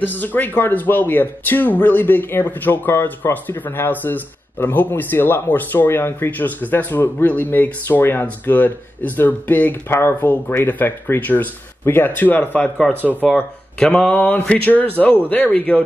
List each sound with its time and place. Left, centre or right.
0.0 s speech: left
12.8 s speech: centre